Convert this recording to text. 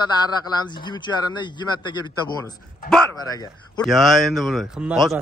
Arra qilamiz 23,5 dan 20 taga bitta bonus. Bor baraga. Ya endi buni. Qimmat.